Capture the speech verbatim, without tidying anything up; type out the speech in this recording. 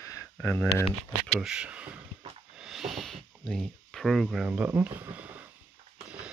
And then I push the program button.